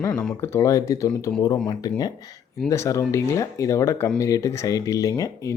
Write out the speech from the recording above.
நமக்கு 999 ரூபா மட்டுங்க. இந்த சரௌண்டிங்கில் இதை விட கம்மி ரேட்டுக்கு சைட் இல்லைங்க.